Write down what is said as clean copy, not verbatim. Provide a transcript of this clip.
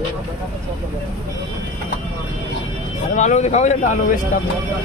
घर वालों को दिखाओ या डालो इसका।